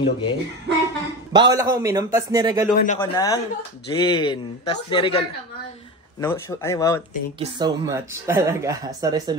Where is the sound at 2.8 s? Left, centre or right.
Left.